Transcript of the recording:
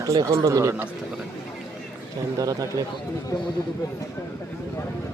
থাকলে 15 minute time ধরা থাকলে।